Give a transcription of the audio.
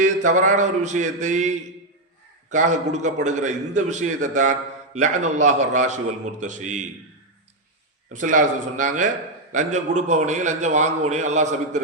தவறான ஒரு விஷயத்தை காக கொடுக்கப்படுகிற இந்த விஷயத்தை தான் லஅனல்லாஹு ராஷி வல் முர்தஷி. நபி சொன்னாங்க, லஞ்சம் கொடுப்பவனையும் லஞ்சம் வாங்குவனையும் அல்லாஹ் சபித்திருக்கிறான்.